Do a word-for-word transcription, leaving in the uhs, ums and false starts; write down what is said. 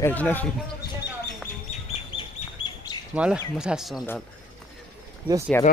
एल्जिना मला मसाज सन्दाल जस यार।